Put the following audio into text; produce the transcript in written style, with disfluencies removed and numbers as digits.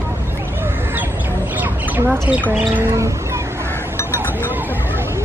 Latte break.